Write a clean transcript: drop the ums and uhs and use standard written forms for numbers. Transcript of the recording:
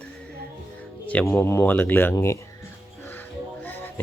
จะมัวมัวเหลืองๆอย่างนี้